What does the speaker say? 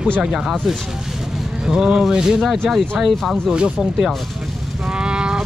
不想养哈士奇，我每天在家里拆房子，我就疯掉了。